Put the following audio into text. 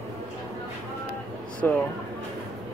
So.